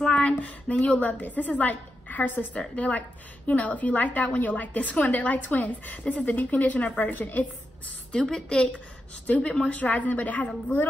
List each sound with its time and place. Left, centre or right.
0.0 s a woman's voice: left
8.1 s a woman's voice: centre
9.2 s a woman's voice: left